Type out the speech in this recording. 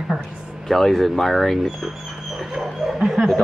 Kelly's admiring the